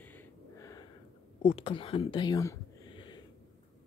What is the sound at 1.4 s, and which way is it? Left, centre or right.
Speech, left.